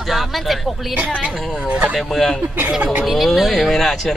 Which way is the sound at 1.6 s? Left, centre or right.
Right.